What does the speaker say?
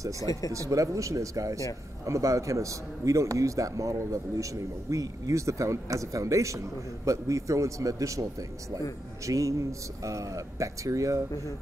That's like, this is what evolution is, guys. Yeah. I'm a biochemist. We don't use that model of evolution anymore. We use the as a foundation, but we throw in some additional things like genes, bacteria.